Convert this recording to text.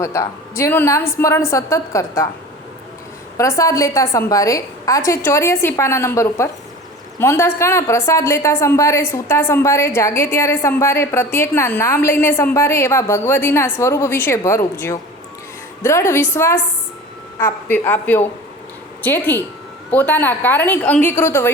હતા, જેનું નામ સ્મરણ સતત કરતા. પ્રસાદ લેતા સંભારે, આ છે 84 પાના નંબર ઉપર. મોહનદાસ કાણા પ્રસાદ લેતા સંભારે, સૂતા સંભારે, જાગે ત્યારે સંભારે, પ્રત્યેકના નામ લઈને સંભારે એવા ભગવદીના સ્વરૂપ વિશે ભર ઉપજ્યો. દ્રઢ વિશ્વાસ આપ્યો, જેથી પોતાના કારણિક અંગીકૃત.